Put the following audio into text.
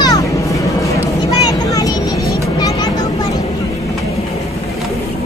Di ba ito maliliit? Tatato pa rin yan.